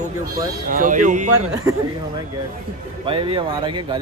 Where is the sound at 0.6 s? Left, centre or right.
Right.